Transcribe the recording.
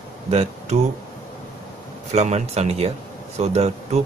The two filaments on here. So the two